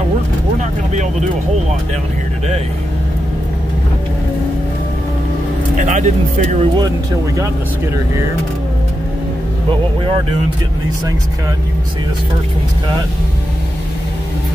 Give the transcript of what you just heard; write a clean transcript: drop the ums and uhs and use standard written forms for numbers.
We're not going to be able to do a whole lot down here today. And I didn't figure we would until we got the skidder here. But what we are doing is getting these things cut. You can see this first one's cut.